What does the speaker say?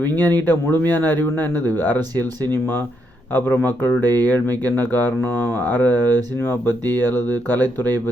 விஞ்ஞானிகிட்ட முழுமையான அறிவுன்னா என்னது? அரசியல், சினிமா, அப்புறம் மக்களுடைய ஏழ்மைக்கு என்ன காரணம், சினிமா பற்றி அல்லது கலைத்துறையை பற்றி.